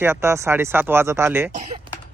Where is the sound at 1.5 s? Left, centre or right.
Right.